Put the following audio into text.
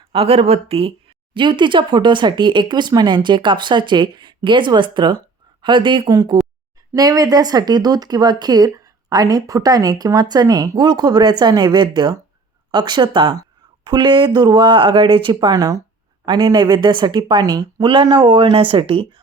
अगरबत्ती, जिवतीच्या फोटोसाठी 21 मण्यांचे कापसाचे गेज वस्त्र, हळदी कुंकू, नैवेद्यासाठी दूध किंवा खीर आणि फुटाणे किंवा चणे, गूळ खोबऱ्याचा नैवेद्य, अक्षता, फुले, दुर्वा, आघाड्याची पानं आणि नैवेद्यासाठी पाणी, मुलांना ओवाळण्यासाठी.